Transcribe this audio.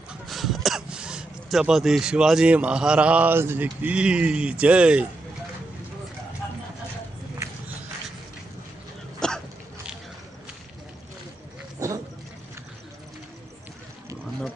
Chhatrapati Shivaji Maharaj key Jai.